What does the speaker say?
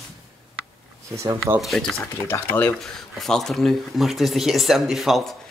GSM valt uit de zak. Ik dacht al even, wat valt er nu? Maar het is de gsm die valt.